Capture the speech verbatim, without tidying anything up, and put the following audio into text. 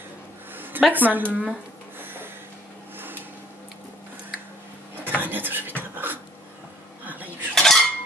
Bakmadın mı? Bir tane dur bir tabak. Alayım şunu.